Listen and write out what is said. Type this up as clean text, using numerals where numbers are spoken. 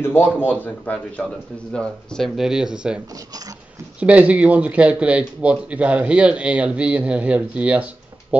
The marker models and compare to each other. This is the same, the idea is the same. So basically you want to calculate what, if you have here an ALV and here GS, what